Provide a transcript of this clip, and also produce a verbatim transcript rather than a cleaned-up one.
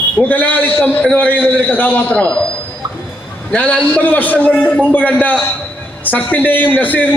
മുതലാളിത്തം എന്ന് പറയുന്നത് ഒരു കഥാപാത്രമാണ്. ഞാൻ അൻപത് വർഷം കൊണ്ട് മുമ്പ് കണ്ട സത്യന്റെയും നസീറിന്റെയും.